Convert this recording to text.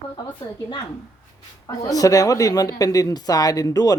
เขาก็เสือกินน้ำ แสดงว่าดินมันเป็นดินทรายดินร่วน